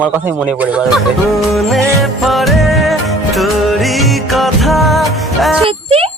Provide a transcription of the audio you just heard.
কথাই মনে পড়ে বারে বারে। মনে পড়ে তোরই কথা। সত্যি?